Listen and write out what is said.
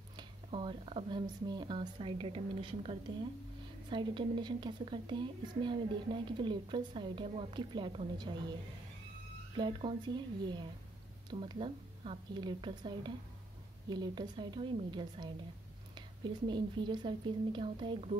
और अब हम इसमें साइड डिटर्मिनेशन करते हैं। साइड डिटर्मिनेशन कैसे करते हैं? इसमें हमें देखना है कि जो लेटरल साइड है वो आपकी फ्लैट होनी चाहिए। फ्लैट कौन सी है? ये है, तो मतलब आपकी ये लेटरल साइड है, ये लेटरल साइड है और ये मीडियल साइड है। फिर इसमें इंफीरियर सरफेस में क्या होता है, एक ग्रूव।